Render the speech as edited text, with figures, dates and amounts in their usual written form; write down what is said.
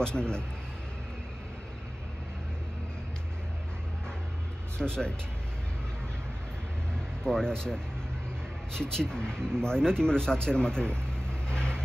बस्नको लागि। सोसाइटी पढेको छ, शिक्षित भएन तिम्रो साक्षर मात्रै हो।